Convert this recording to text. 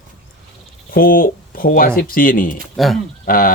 เพราะว่า 14 นี่ อ่ะ